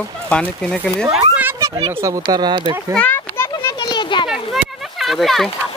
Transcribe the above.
पानी पीने के लिए। इन लोग सब उतर रहा है, देखिए। देखने के लिए जा रहे हैं। ये देखिए।